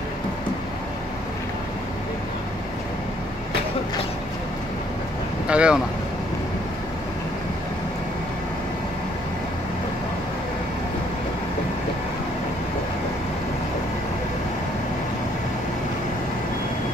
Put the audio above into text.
আগাও না।